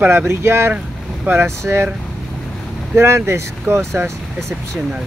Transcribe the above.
Para brillar, para hacer grandes cosas excepcionales.